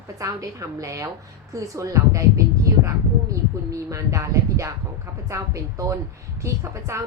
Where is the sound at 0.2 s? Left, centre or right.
Right.